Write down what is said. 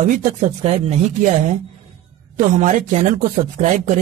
अभी तक सब्सक्राइब नहीं किया है तो हमारे चैनल को सब्सक्राइब करें।